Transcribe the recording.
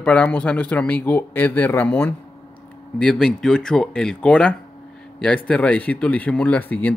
Preparamos a nuestro amigo Eder Ramón 1028 el Cora. Y a este radiecito le hicimos la siguiente.